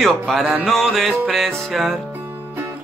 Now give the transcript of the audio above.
Para no despreciar.